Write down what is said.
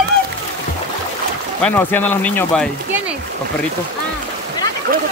Bueno, así andan los niños, bye. ¿Quiénes? Los perritos. Ah.